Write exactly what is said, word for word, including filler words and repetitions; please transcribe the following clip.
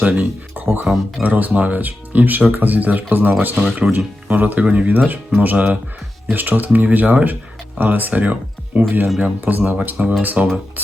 Czyli kocham rozmawiać i przy okazji też poznawać nowych ludzi. Może tego nie widać, może jeszcze o tym nie wiedziałeś, ale serio uwielbiam poznawać nowe osoby.